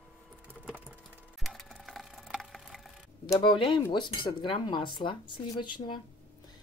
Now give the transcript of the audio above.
Добавляем 80 грамм масла сливочного.